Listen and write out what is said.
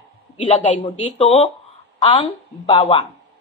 Ilagay mo dito ang bawang.